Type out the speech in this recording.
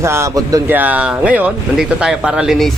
Sa abot doon. Kaya ngayon, nandito tayo para linisin.